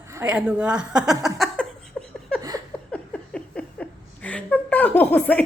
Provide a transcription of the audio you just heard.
Ay, ano nga? Ang tawa ko sa.